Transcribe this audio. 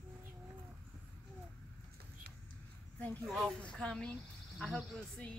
Thank you all for coming. I hope we'll see